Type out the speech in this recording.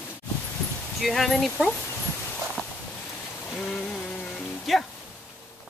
Do you have any proof? Yeah.